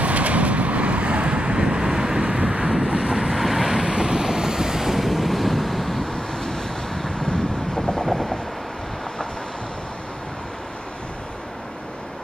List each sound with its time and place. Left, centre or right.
0.0 s vehicle: right; by 3.8 s centre
3.8 s vehicle: centre
6.1 s vehicle: centre
7.7 s train: centre